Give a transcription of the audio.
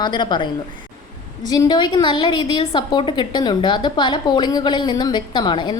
ആതിര പറയുന്നു. ജിന്റോയ്ക്ക് നല്ല രീതിയിൽ സപ്പോർട്ട് കിട്ടുന്നുണ്ട്. അത് പല പോളിംഗുകളിൽ നിന്നും വ്യക്തമാണ്.